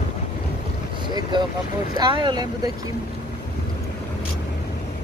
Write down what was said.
Chegamos, amor. Ah, eu lembro daqui.